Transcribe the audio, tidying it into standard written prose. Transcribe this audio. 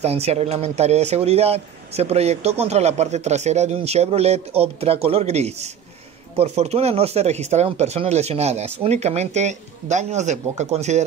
Distancia reglamentaria de seguridad, se proyectó contra la parte trasera de un Chevrolet Optra color gris. Por fortuna no se registraron personas lesionadas, únicamente daños de poca consideración.